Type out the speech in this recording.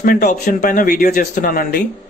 Option పైన video చేస్తున్నానండి.